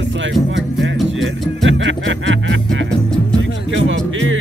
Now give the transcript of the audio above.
It's like, fuck that shit. You can come up here.